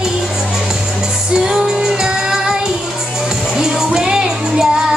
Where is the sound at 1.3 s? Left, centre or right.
Centre.